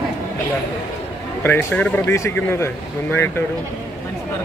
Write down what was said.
അല്ല, പ്രേക്ഷകർ പ്രതീക്ഷിക്കുന്നത് നന്നായിട്ടൊരു.